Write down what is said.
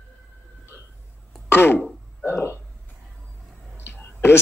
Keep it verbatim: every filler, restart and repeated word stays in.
Kow.